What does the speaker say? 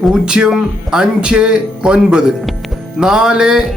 059 4.